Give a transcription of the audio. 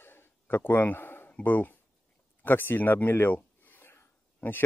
Какой он был, как сильно обмелел.